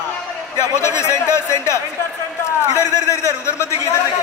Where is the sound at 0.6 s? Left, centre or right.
Left.